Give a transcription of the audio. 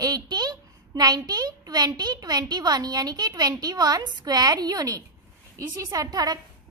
80, 90, 20, 21, यानी कि 21 square unit. इसी तरह।